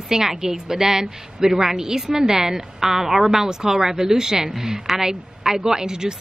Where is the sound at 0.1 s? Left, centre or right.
Centre.